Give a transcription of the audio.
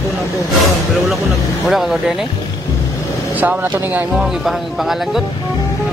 Ko na ko, pero wala ko nag Wala ka order ni? Sa na to ni nga imong ipahang pangalan gud.